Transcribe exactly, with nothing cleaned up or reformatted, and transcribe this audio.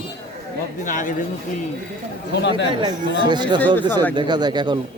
চেষ্টা চলতেছে, দেখা যাক এখন।